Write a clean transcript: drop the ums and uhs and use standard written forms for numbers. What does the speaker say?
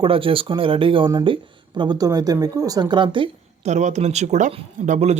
కూడా చేసుకొని రెడీగా ఉండండి. ప్రభుత్వం అయితే మీకు సంక్రాంతి తర్వాత నుంచి కూడా డబ్బులు.